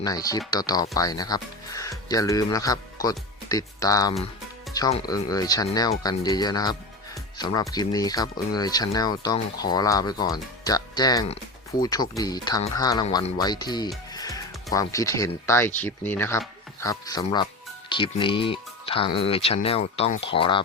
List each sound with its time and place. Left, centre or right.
0.0 s speech: centre